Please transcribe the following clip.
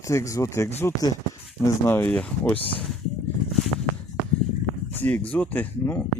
Екзоти, екзоти, не знаю я, ось ці екзоти, ну.